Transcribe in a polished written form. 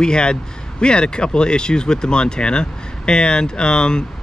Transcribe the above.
We had a couple of issues with the Montana, and